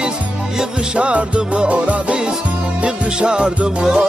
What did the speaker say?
Yığışardıq ora biz, yığışardıq.